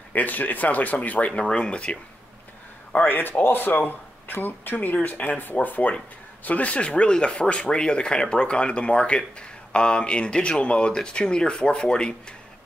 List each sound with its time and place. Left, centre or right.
0.1 s speech: left
1.4 s speech: left
3.1 s speech: left; by 12.4 s centre